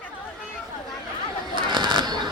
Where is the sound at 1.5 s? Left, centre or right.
Right.